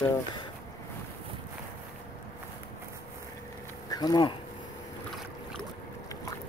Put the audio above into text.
Come on.